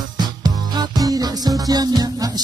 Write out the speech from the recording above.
အသေးတဲ့အစိုးတရားများ။